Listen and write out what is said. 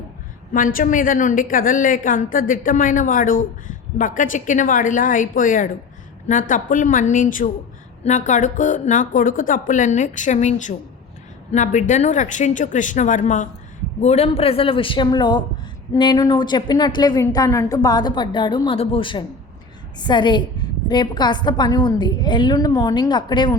మంచం మీద నుండి కదల్లేక అంత దిట్టమైన వాడు బక్కచిక్కిన వాడిలా అయిపోయాడు. నా తప్పులు మన్నించు. నా కొడుకు తప్పులన్నీ క్షమించు. నా బిడ్డను రక్షించు కృష్ణవర్మ. గూడెం ప్రజల విషయంలో నేను నువ్వు చెప్పినట్లే వింటానంటూ బాధపడ్డాడు మధుభూషణ్. సరే, రేపు కాస్త పని ఉంది. ఎల్లుండి మార్నింగ్ అక్కడే.